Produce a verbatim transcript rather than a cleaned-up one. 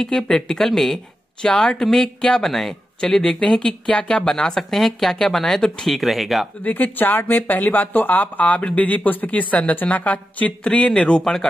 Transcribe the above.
के प्रैक्टिकल में चार्ट में क्या बनाएं, चलिए देखते हैं कि क्या क्या बना सकते हैं, क्या क्या बनाएं तो ठीक रहेगा। तो देखिए चार्ट में पहली बात तो आप आवृतबीजी पुष्प की संरचना का चित्रीय निरूपण कर।